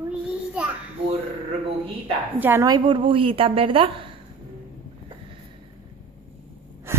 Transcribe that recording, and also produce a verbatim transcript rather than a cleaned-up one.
Burbujitas. Ya no hay burbujitas, ¿verdad?